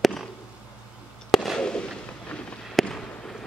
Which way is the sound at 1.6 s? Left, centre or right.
Centre.